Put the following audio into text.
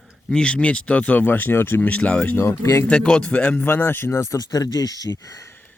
Niż mieć to, co właśnie o czym myślałeś, no. Piękne kotwy M12 na 140.